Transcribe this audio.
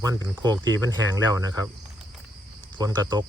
มันเป็นโคกที่มันแห้งแล้วนะครับ ฝนก็ตก